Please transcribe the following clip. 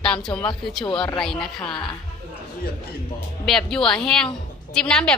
ตามชมว่าคือโชว์อะไรนะคะ แบบยั่วแห้ง จิบน้ำแบบ